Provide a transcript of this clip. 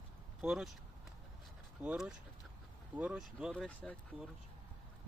Поруч. Поруч. Поруч. Добре, сядь, поруч.